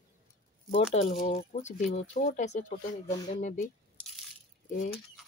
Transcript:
बोतल हो, कुछ भी हो, छोटे से छोटे से गमले में भी ये।